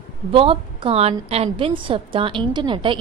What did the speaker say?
Pop Khan and Vint Cerf தான் இன்டர்நெட்டை